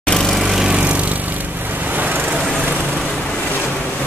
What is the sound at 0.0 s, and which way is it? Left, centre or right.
Lawn mower, centre.